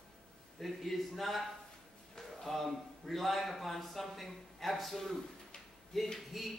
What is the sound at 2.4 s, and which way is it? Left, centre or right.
A man's voice, centre.